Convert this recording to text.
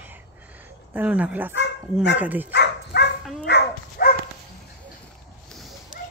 Dale un abrazo, una caricia. Amigo.